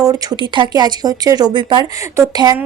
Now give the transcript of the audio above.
ওর ছুটি থাকে, আজকে হচ্ছে রবিবার। তো thank